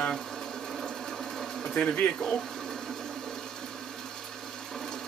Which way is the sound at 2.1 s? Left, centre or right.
Centre.